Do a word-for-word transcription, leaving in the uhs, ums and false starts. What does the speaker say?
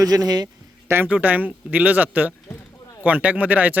नियोजन हे time to time दिलं जातं. कॉन्टॅक्टमध्ये राहायचं.